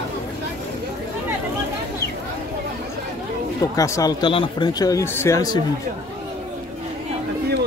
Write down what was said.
Tocar a sala até lá na frente, eu encerro esse vídeo.